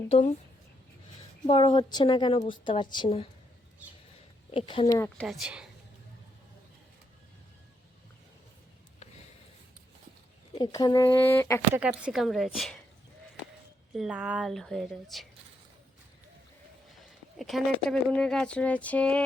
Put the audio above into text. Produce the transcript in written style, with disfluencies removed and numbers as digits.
একদম বড় হচ্ছে না কেন বুঝতে পারছি না। এখানে একটা আছে, এখানে একটা ক্যাপসিকাম রয়েছে, লাল হয়ে রয়েছে। এখানে একটা বেগুনের গাছ রয়েছে।